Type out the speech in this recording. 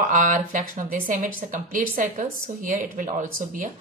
A reflection of this image is a complete circle, so here it will also be a